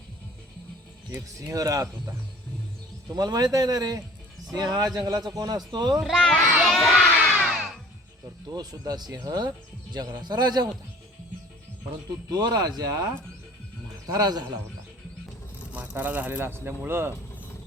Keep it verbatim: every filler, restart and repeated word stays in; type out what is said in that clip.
एक सिंह राहत होता. तुम्हाला माहित आहे ना रे, सिंह हा जंगलाचा कोण असतो? तर तो सुद्धा सिंह जंगलाचा राजा होता. परंतु तो राजा म्हातारा झाला होता. म्हातारा झालेला असल्यामुळं.